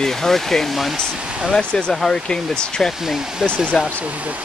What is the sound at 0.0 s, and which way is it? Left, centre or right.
Speech, centre.